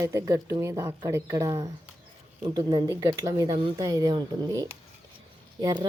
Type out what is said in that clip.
అయితే గట్టు మీద అక్కడిక్కడ ఉంటుందండి. గట్ల మీద అంతా ఇదే ఉంటుంది. ఎర్ర.